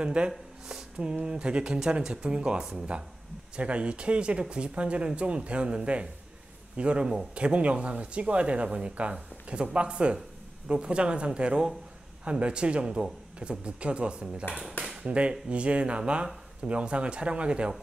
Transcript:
했는데 좀 되게 괜찮은 제품인 것 같습니다. 제가 이 케이지를 구입한 지는 좀 되었는데 이거를 뭐 개봉 영상을 찍어야 되다 보니까 계속 박스로 포장한 상태로 한 며칠 정도 계속 묵혀두었습니다. 근데 이제나마 좀 영상을 촬영하게 되었고.